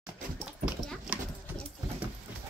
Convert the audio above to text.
Yeah.